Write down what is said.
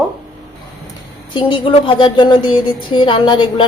চিংড়িগুলো ভাজার জন্য দিয়ে দিচ্ছি রান্নার রেগুলার।